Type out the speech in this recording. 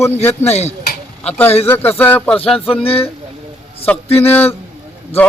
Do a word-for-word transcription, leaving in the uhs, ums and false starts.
कोण घेत नाही. आता हे जर कसं आहे, प्रशासनाने सक्तीने.